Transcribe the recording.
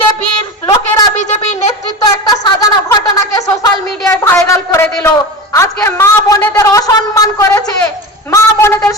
বিজেপির লোকেরা, বিজেপির নেতৃত্ব একটা সাজানো ঘটনাকে সোশ্যাল মিডিয়ায় ভাইরাল করে দিল। আজকে মা বোনেদের অসম্মান করেছে, মা বোনেদের।